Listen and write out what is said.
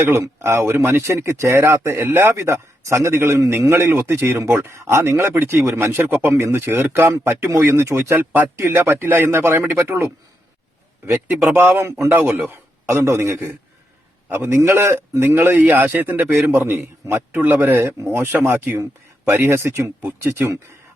ളും ഒരു മനുഷ്യനിക്ക് ചേരാത്ത എല്ലാവിധ സംഗതികളും നിങ്ങളിൽ ഒത്തുചേരുമ്പോൾ ആ നിങ്ങളെ പിടിച്ച് ഒരു മനുഷ്യർക്കൊപ്പം എന്ന് ചേർക്കാൻ പറ്റുമോ എന്ന് ചോദിച്ചാൽ പറ്റില്ല, പറ്റില്ല എന്നേ പറയാൻ വേണ്ടി പറ്റുള്ളൂ. വ്യക്തിപ്രഭാവം ഉണ്ടാവുമല്ലോ, അതുണ്ടോ നിങ്ങൾക്ക്? അപ്പൊ നിങ്ങൾ ഈ ആശയത്തിന്റെ പേരും പറഞ്ഞ് മറ്റുള്ളവരെ മോശമാക്കിയും പരിഹസിച്ചും പുച്ഛിച്ചും.